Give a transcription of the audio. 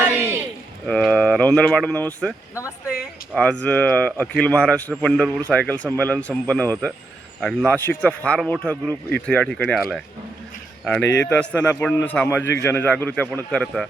Raundal madam, नमस्ते. नमस्ते. आज अखिल Maharashtra Pandharpur cycle संमेलन संपन्न होतं आणि नाशिकचा फार मोठा ग्रुप इथे या ठिकाणी आला आहे आणि येत असताना आपण सामाजिक जनजागृती आपण करता.